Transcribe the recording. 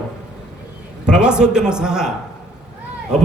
ಪ್ರವಾಸೋದ್ಯಮ ಸಹ.